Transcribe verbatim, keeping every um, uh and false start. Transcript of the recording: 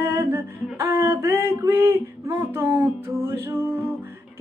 Avec lui, montons toujours.